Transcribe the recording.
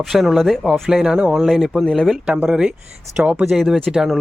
Option ഉള്ളത് ഓഫ്ലൈനാണ്. Online ഇപ്പോൾ നിലവിൽ ടെമ്പററി സ്റ്റോപ്പ് ചെയ്ത് വെച്ചിട്ടാണുള്ളത്.